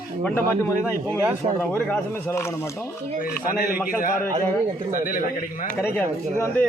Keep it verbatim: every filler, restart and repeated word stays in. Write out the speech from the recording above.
பண்டமாற்று முறை தான் இப்பவும் யூஸ் பண்ணுறோம். ஒரு காசுமே செலவு பண்ண மாட்டோம். ஆனால் இது மக்கள் பார்வைக்காக கிடைக்காது. இது வந்து.